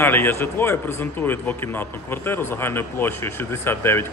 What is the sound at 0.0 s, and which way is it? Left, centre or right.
A man's voice, centre.